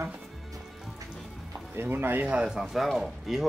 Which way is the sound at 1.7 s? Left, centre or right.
Right.